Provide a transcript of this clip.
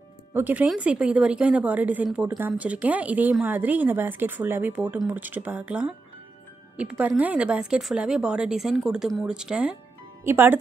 Okay friends, இப்போ இது வரைக்கும் இந்த பார்டர் டிசைன் போட்டு காமிச்சிருக்கேன். இதே மாதிரி இந்த பேஸ்கெட் ஃபுல்லாகவே போட்டு முடிச்சுட்டு பார்க்கலாம். இப்போ பாருங்கள், இந்த பேஸ்கெட் ஃபுல்லாகவே பார்டர் டிசைன் கொடுத்து முடிச்சிட்டேன். இப்போ அடுத்து